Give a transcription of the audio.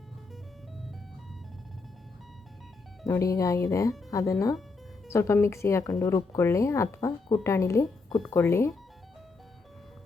ನೋಡಿ, ಈಗ ಆಗಿದೆ. ಅದನ್ನು ಸ್ವಲ್ಪ ಮಿಕ್ಸಿಗೆ ಹಾಕೊಂಡು ರುಬ್ಕೊಳ್ಳಿ ಅಥವಾ ಕುಟ್ಟಾಣಿಲಿ ಕುಟ್ಕೊಳ್ಳಿ.